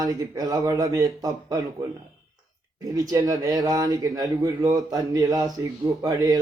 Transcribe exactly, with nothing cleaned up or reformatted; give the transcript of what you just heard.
పిలవడమే తప్పనుకున్నాడు. పిలిచిన నేరానికి నలుగురిలో తన్నిలా సిగ్గుపడేలా.